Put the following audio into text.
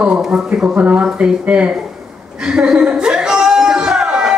は結構こだわっていて。